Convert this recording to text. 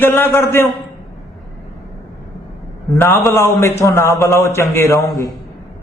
گلاں کردے ہو؟ نہ بلاؤ میتھوں، نہ بلاؤ، چنگے رہو گے۔